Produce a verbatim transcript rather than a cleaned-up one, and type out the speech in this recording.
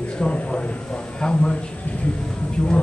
Start party, how much, if you, if you want.